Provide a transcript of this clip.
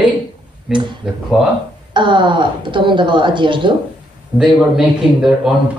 Means the cloth. Потом он давал одежду. They were making their own.